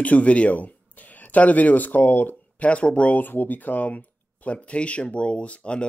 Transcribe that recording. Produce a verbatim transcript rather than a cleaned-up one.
YouTube video. The title of the video is called Passport Bros Will Become Plantation Bros Under.